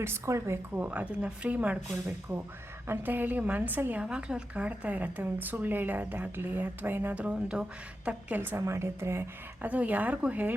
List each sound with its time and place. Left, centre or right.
0.0 s a woman's voice: right
0.8 s speech: centre
2.8 s a woman's voice: right
4.0 s a woman's voice: centre
8.4 s a woman's voice: right
9.6 s a woman's voice: centre